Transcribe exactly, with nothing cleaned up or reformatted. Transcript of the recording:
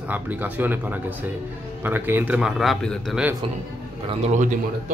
Aplicaciones para que se, para que entre más rápido el teléfono, esperando los últimos retoques.